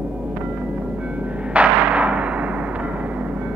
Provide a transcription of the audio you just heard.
(no speech)